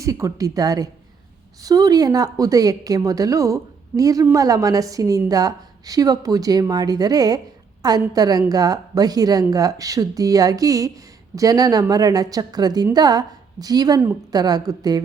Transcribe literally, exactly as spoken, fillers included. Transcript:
ತಿಳಿಸಿಕೊಟ್ಟಿದ್ದಾರೆ. ಸೂರ್ಯನ ಉದಯಕ್ಕೆ ಮೊದಲು ನಿರ್ಮಲ ಮನಸ್ಸಿನಿಂದ ಶಿವಪೂಜೆ ಮಾಡಿದರೆ ಅಂತರಂಗ ಬಹಿರಂಗ ಶುದ್ಧಿಯಾಗಿ ಜನನ ಮರಣ ಚಕ್ರದಿಂದ ಜೀವನ್ಮುಕ್ತರಾಗುತ್ತೇವೆ.